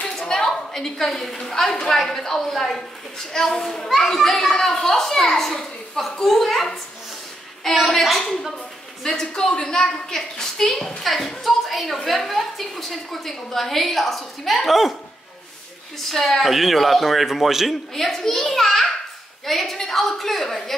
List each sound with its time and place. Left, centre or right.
0.0 s a sound: centre
0.5 s a woman's voice: centre
9.0 s a woman's voice: centre
16.1 s a woman's voice: centre
17.9 s a woman's voice: centre